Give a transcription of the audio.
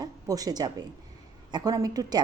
বসে যাবে। এখন আমি একটু ট্যাপ।